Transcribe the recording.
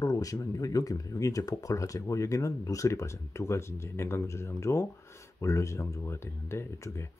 오시면 여기입니다. 여기 이제 폭발 화재고 여기는 누설이 발생. 두 가지 이제 냉각유 저장조, 원료 저장조가 되는데 이쪽에.